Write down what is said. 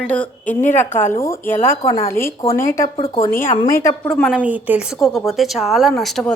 ఎన్ని రకాలు, ఎలా కొనాలి, కొనేటప్పుడు కొని అమ్మేటప్పుడు మనం ఈ తెలుసుకోకపోతే చాలా నష్టపోతాం.